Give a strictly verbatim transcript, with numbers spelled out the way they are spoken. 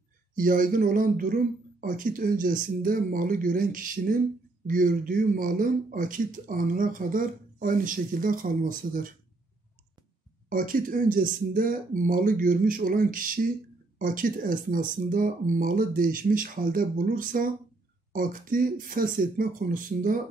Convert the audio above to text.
Yaygın olan durum akit öncesinde malı gören kişinin gördüğü malın akit anına kadar aynı şekilde kalmasıdır. Akit öncesinde malı görmüş olan kişi akit esnasında malı değişmiş halde bulursa akdi feshetme konusunda